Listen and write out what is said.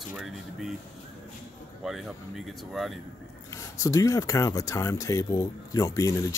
To where they need to be while they helping me get to where I need to be. So do you have kind of a timetable, being in the